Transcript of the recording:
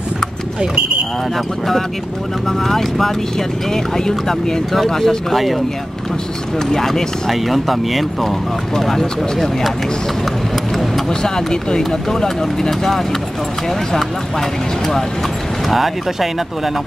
Ay, Na kung tawagin po ng mga Spanish yan, eh, Ayuntamiento Casas Consistoriales. Ayuntamiento. Opo, Casas Consistoriales. Na kung saan dito hinatulan, organisa si Dr. Jose Rizal ng firing squad. Ah, dito siya hinatulan ng